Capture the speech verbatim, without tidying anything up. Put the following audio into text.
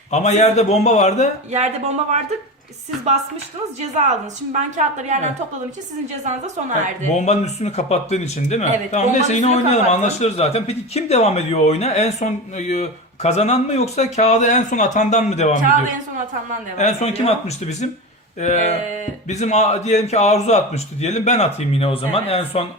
Ama yerde bomba vardı. Yerde bomba vardı. Siz basmıştınız, ceza aldınız. Şimdi ben kağıtları yerden Evet. topladığım için sizin cezanız da sona erdi. Bombanın üstünü kapattığın için değil mi? Tamam, Evet, bombanın neyse yine üstünü kapattım. oynayalım, anlaşılır zaten. Peki kim devam ediyor oyuna? En son e, kazanan mı yoksa kağıdı en son atandan mı devam ediyor? Kağıdı en son atandan devam En son kim ediyor. atmıştı bizim? Ee, Ee, bizim a- diyelim ki Arzu atmıştı diyelim. Ben atayım yine o zaman. Evet. En son.